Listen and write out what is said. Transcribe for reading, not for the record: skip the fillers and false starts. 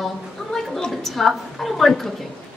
I'm like a little bit tough. I don't mind cooking.